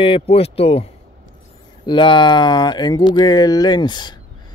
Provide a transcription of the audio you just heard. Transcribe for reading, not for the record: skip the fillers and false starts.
He puesto en Google Lens.